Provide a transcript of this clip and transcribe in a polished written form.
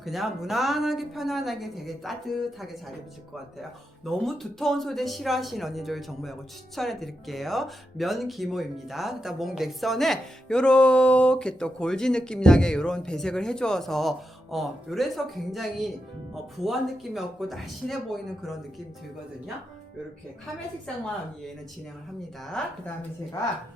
그냥 무난하게 편안하게 되게 따뜻하게 잘 입으실 것 같아요. 너무 두터운 소재 싫어하신 언니들 정말 이거 추천해 드릴게요. 면 기모입니다. 그다음 목 넥선에 요렇게 또 골지 느낌 나게 요런 배색을 해주어서 요래서 굉장히 부한 느낌이 없고 날씬해 보이는 그런 느낌이 들거든요. 요렇게 카멜 색상만 언니 얘는 진행을 합니다. 그 다음에 제가